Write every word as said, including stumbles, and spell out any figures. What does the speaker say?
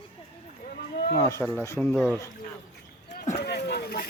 মাশাল্লাহ, সুন্দর।